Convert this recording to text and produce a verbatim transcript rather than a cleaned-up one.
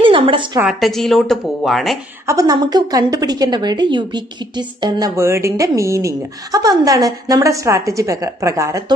ഇനി നമ്മുടെ സ്ട്രാറ്റജിയിലോട്ട് പോവുകയാണെ. അപ്പൊ നമുക്ക് കണ്ടുപിടിക്കേണ്ട വേർഡ് യുബിക്വിറ്റിസ് എന്ന വേർഡിന്റെ മീനിങ്. അപ്പൊ എന്താണ് നമ്മുടെ സ്ട്രാറ്റജി പ്രകാരം?